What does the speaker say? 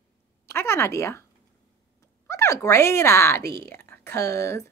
I got an idea. I got a great idea, cuz.